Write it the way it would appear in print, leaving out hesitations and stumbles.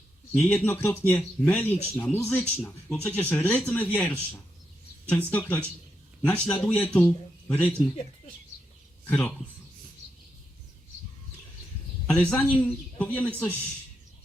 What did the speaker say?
Niejednokrotnie meliczna, muzyczna, bo przecież rytm wiersza częstokroć naśladuje tu rytm kroków. Ale zanim powiemy coś